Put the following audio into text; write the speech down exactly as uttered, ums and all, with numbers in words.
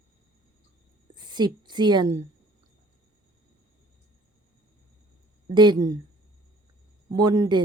สิบเซียน เด่น บนเด่น